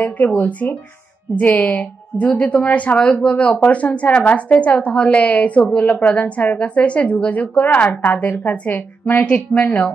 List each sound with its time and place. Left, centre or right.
0.0 s a woman's voice: left